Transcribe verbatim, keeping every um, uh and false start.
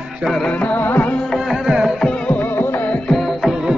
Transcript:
ಶರಣಾನರ.